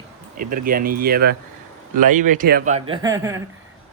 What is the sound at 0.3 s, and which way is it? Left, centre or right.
Speech, right.